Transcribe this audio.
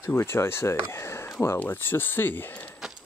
To which I say, well, let's just see.